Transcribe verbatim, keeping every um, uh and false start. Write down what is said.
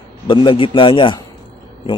Bandang gitna niya. Yung